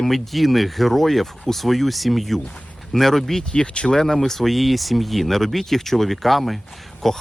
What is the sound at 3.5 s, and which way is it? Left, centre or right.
Speech, left.